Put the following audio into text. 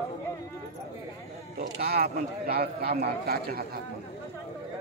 तो का अपन का चाहत आप मन?